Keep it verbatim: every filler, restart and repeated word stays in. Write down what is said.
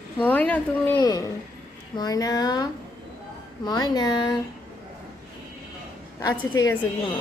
ময়না তুমি, ময়না, ময়না। আচ্ছা ঠিক আছে, ঘুমাও।